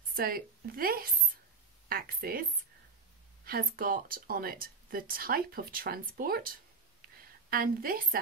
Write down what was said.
So this axis has got on it the type of transport, and this